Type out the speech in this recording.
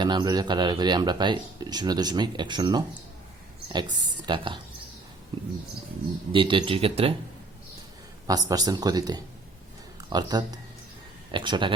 এখানে আমরা যদি কাটাকাটি করি, আমরা পাই 0.10 এক্স টাকা। দ্বিতীয়টির ক্ষেত্রে 5% ক্ষতিতে, অর্থাৎ 100 টাকা।